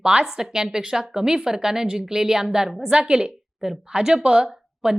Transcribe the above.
5% कमी फरकानं जिंकलेले आमदार वजा केले तर भाजप.